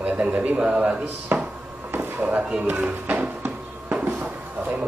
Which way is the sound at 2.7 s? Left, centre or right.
Right.